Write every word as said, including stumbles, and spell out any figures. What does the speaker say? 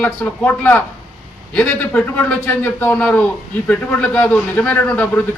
లక్షల కోట్ల ఏదైతే పెట్టుబడులు వచ్చాయని చెప్తా ఉన్నారు, ఈ పెట్టుబడులు కాదు, నిజమైనటువంటి అభివృద్ధి.